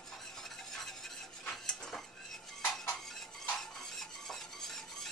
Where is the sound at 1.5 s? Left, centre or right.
Centre.